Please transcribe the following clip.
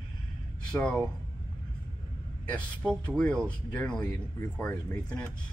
So, a spoked wheels generally requires maintenance.